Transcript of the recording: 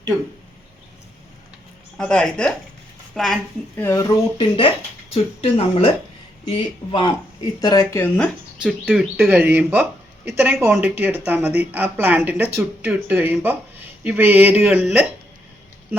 ചുറ്റും, അതായത് പ്ലാന്റ് റൂട്ടിന്റെ ചുറ്റും നമ്മൾ ഈ വാം ഇത്രയൊക്കെ ഒന്ന് ചുറ്റും ഇട്ട് കഴിയുമ്പോൾ, ഇത്രയും ക്വാണ്ടിറ്റി എടുത്താൽ മതി. ആ പ്ലാന്റിന്റെ ചുറ്റും ഇട്ട് കഴിയുമ്പോൾ ഈ വേരുകളിൽ.